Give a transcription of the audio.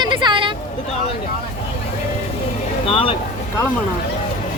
എന്ത് സാധനം? കാളൻ കാളം വേണോ?